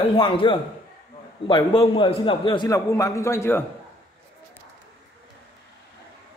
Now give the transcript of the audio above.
Ông Hoàng chưa? Ông Bảy, ông Bơ, ông Mười xin lộc chưa? Xin lộc buôn bán kinh doanh chưa?